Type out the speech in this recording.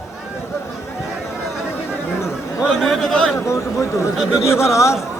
Video করো।